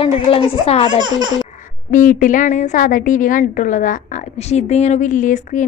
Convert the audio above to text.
കണ്ടിട്ടുള്ളതെന്ന് വെച്ചാൽ സാധാ TV വീട്ടിലാണ് സാധാ TV കണ്ടിട്ടുള്ളത്. പക്ഷെ ഇതിങ്ങനെ വലിയ സ്ക്രീൻ.